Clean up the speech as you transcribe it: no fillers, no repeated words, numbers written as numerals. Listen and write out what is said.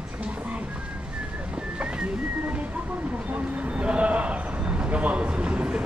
ちください。ユニクロで過去にご購入いただいた。我慢の。